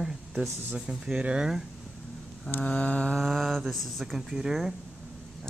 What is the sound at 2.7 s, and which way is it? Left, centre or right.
Music, left.